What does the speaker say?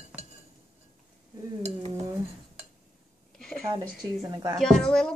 Ooh. Cottage cheese in a glass. Do you want a little?